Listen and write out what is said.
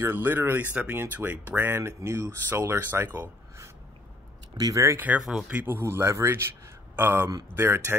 You're literally stepping into a brand new solar cycle. Be very careful of people who leverage their attention.